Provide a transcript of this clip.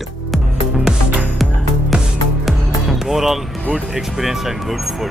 Overall good experience and good food.